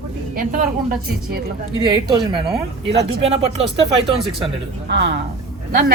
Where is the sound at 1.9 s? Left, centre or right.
Centre.